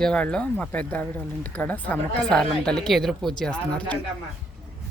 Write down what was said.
విజయవాడలో మా పెద్ద ఆవిడ వాళ్ళ ఇంటికాడ సమ్మక్క సారలమ్మ తల్లికి ఎదురు పూజ చేస్తున్నారు.